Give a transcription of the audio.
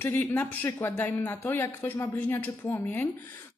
Czyli na przykład, dajmy na to, jak ktoś ma bliźniaczy płomień,